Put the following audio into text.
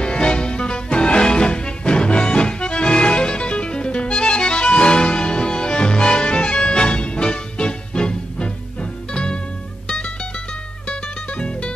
(no speech)